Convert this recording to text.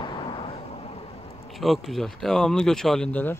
Çok güzel. Devamlı göç halindeler.